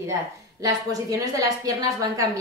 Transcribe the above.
Las posiciones de las piernas van cambiando.